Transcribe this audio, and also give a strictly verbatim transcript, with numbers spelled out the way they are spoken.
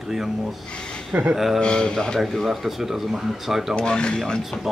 Muss. Äh, da hat er gesagt, das wird also noch eine Zeit dauern, die einzubauen.